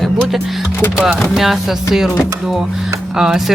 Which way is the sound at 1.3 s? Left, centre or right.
Centre.